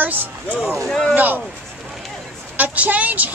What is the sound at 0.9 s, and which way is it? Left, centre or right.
Speech, centre.